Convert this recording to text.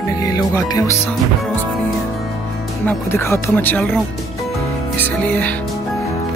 के लोग आते हैं, वो सामने क्रॉस बनी है, मैं आपको दिखाता हूँ, मैं चल रहा हूँ इसलिए।